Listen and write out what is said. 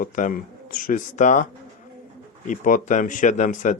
Potem 300 i potem 700.